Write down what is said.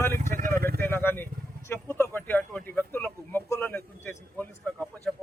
చెందిన వ్యక్తి అయినా కానీ చెప్పుతో కొట్టి అటువంటి వ్యక్తులకు మొక్కులను తుంచేసి పోలీసులకు అప్పచెప్ప.